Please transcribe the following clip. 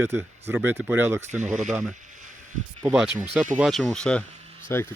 Зробити порядок з тими городами. Побачимо, все, як то.